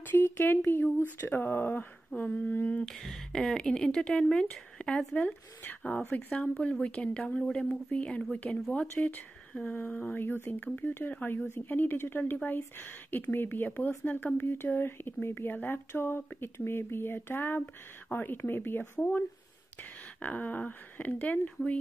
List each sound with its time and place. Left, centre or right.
0.0 s a sound: left
0.7 s speech: left
2.0 s speech: left
2.9 s speech: centre; by 9.2 s left
9.5 s a sound: centre
9.8 s speech: left
18.9 s speech: left